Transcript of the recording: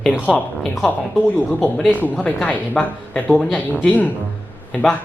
เห็นขอบของตู้อยู่คือผมไม่ได้ซูมเข้าไปใกล้เห็นปะแต่ตัวมันใหญ่จริงๆเห็นปะ